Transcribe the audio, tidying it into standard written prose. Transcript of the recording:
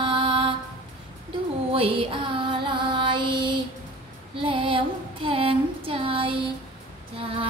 ด้วยอาลัย แล้วแข็งใจ จา